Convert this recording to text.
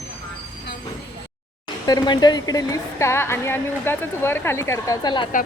तर मंडळी, इकडे लिफ्ट का आणि आम्ही उगाच वर खाली करतो. चला आता.